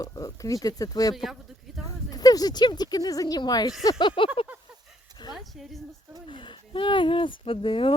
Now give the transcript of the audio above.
квіти — це твоє. Що я буду квітами займатися? Ти вже чим тільки не займаєшся. Бач, я різностороння людина. Ай, господи.